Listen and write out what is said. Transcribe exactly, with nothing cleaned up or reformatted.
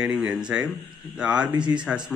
Enzyme. The R B Cs has.